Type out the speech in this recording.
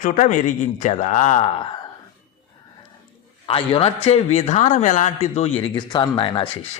మెరిగించదా. ఆ యొనర్చే విధానం ఎలాంటిదో ఎరిగిస్తాను నాయనా శిష్య.